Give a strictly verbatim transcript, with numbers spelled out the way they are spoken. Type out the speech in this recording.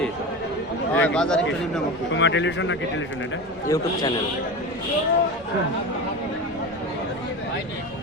বাজার একটু নিম্নমুখী। সোমা টেলিভিশন নাকি টেলিভিশন এটা? YouTube channel.